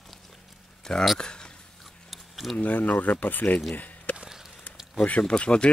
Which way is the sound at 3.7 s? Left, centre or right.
Left.